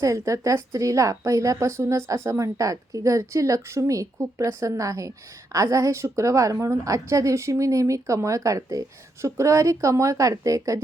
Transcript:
असेल तर त्या स्त्रीला पहिल्यापासूनच असं म्हणतात की घरची लक्ष्मी खूप प्रसन्न आहे. आज आहे शुक्रवार, म्हणून आजच्या दिवशी मी नेहमी कमळ काढते. शुक्रवारी कमळ काढते. कधी.